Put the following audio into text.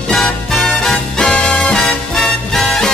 (no speech)